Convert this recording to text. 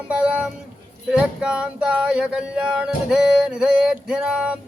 పదం శ్రీకాంతాయ కళ్యాణ నిధే నిధయేర్థినాం.